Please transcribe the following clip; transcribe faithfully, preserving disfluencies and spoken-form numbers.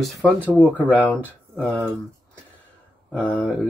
Was fun to walk around. Um, uh,